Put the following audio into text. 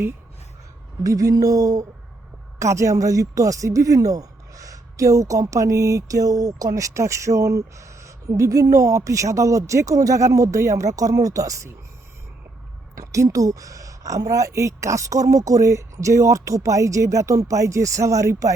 বিভিন্ন কাজে আমরা লিপ্ত আছি, বিভিন্ন কেউ কোম্পানি, কেউ কনস্ট্রাকশন, বিভিন্ন অফিস আদালত, যে কোনো জায়গার মধ্যেই আমরা কর্মরত আছি। কিন্তু আমরা এই কাজকর্ম করে যে অর্থ পাই, যে বেতন পাই, যে স্যালারি পাই।